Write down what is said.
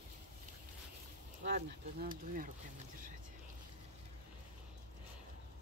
Ладно, тогда надо двумя руками держать.